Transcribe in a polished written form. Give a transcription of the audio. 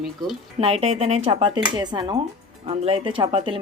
మీకు. నైట్ అయితే నేను చపాతీలు చేశాను. అందులో అయితే చపాతీలు.